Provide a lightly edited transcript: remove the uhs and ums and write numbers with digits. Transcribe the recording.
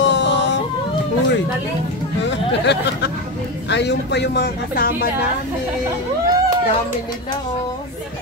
Uy. Ayun pa yung mga kasama namin. Dami nila, oh.